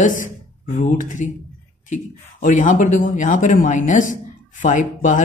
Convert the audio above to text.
√3, ठीक है। और यहाँ पर देखो, यहाँ पर है -5 बाहर।